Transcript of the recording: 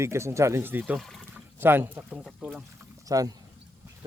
Biggest ng challenge dito. Saan? Saktong-sakto lang. Saan?